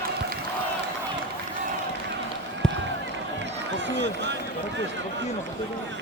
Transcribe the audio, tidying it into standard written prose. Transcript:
Спокійно, Карапиш, спокійно, спокійно.